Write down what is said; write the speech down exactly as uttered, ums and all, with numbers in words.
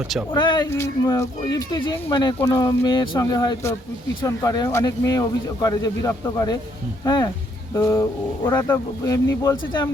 হচ্ছে আপনার? ওরা ইভটিজিং, মানে কোনো মেয়ের সঙ্গে হয়তো পি- পিছন করে, অনেক মেয়ে অভিযোগ করে যে বিরক্ত করে। হ্যাঁ, তো ও- ওরা তো এমনি বলছে যে আমরা।